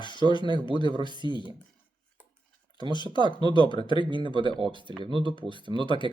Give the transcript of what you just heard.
Що ж в них буде в Росії? Тому що так, ну добре, 3 дні не буде обстрілів, ну допустимо, ну так як.